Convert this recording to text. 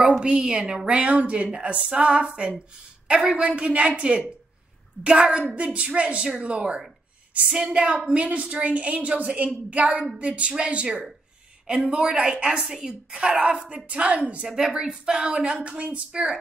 Roby and around and Asaph and everyone connected. Guard the treasure, Lord. Send out ministering angels and guard the treasure. And Lord, I ask that you cut off the tongues of every foul and unclean spirit.